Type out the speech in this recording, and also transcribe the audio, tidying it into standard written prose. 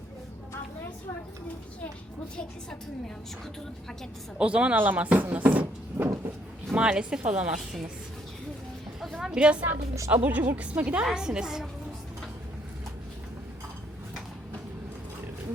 Ablaya sordum, dedi ki bu tekli satılmıyormuş. Kutulu paketli satılıyor. O zaman alamazsınız. Maalesef alamazsınız. O zaman bir Biraz tane daha bulmuştum. abur cubur kısma gider misiniz? Ben bir tane bulmuştum.